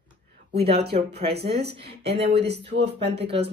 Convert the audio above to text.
without your presence. And then with this Two of Pentacles,